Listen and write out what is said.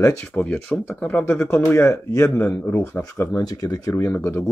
Leci w powietrzu, tak naprawdę wykonuje jeden ruch, na przykład w momencie, kiedy kierujemy go do góry.